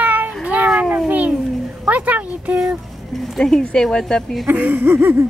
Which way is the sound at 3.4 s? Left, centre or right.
Centre.